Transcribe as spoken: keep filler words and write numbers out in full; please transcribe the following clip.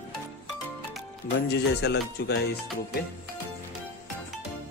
गंज जैसा लग चुका है इस स्क्रू पे।